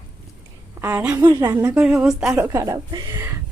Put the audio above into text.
আর আমার রান্নাঘরের অবস্থা আরও খারাপ।